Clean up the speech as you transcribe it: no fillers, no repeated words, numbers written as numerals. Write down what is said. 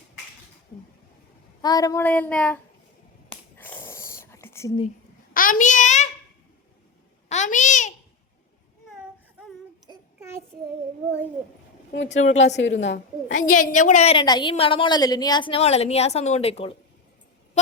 ആരെ മോളെ? അടിച്ചിന്നെ. ആമിയേ, ആമി, ഉമ്മച്ചിയുടെ കൂടെ ക്ലാസ്സിൽ വരുന്നാ? എന്റെ കൂടെ വരണ്ട. ഈ മണ മോളല്ലല്ലോ, നിയാസിനെ മോളല്ലേ. നിയാസ് അന്ന് കൊണ്ടേക്കോളൂ.